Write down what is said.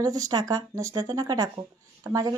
टाका, नसलं तर नका टाकू. तर माझ्याकडे.